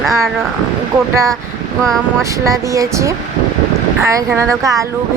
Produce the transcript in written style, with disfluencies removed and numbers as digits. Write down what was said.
আর গোটা মশলা দিয়েছি। আর এখানে দেখো আলু।